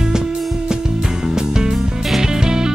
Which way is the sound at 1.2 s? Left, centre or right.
Right.